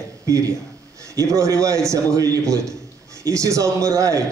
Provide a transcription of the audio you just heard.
Пір'я, і прогріваються могильні плити, і всі завмирають.